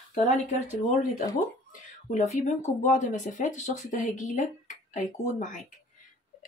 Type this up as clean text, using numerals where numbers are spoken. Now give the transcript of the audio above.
طلع لي كارت ال World اهو، ولو في بينكم بعد مسافات الشخص ده هيجيلك، هيكون معاك.